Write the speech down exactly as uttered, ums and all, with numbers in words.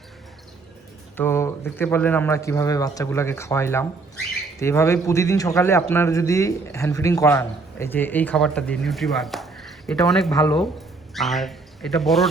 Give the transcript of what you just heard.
তো দেখতে পারলেন আমরা কিভাবে বাচ্চাগুলোকে খাওয়াইলাম। তো এইভাবে প্রতিদিন সকালে আপনার যদি হ্যান্ড ফিডিং করান, এই যে এই খাবারটা দিয়ে নিউট্রিবার্ড, এটা অনেক ভালো। আর এটা বড়।